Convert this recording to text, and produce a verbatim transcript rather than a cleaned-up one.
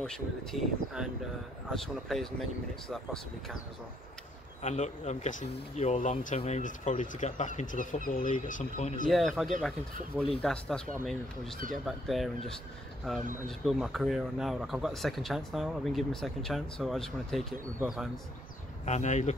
With the team, and uh, I just want to play as many minutes as I possibly can as well. And look, I'm guessing your long-term aim is probably to get back into the Football League at some point, is it? Yeah, if I get back into Football League, that's that's what I'm aiming for, just to get back there and just um, and just build my career on now. Like, I've got the second chance now. I've been given a second chance, so I just want to take it with both hands. And uh, looking